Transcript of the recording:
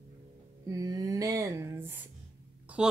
Men's.